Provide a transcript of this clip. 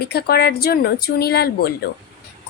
পরীক্ষা করার জন্য চুনিলাল বলল।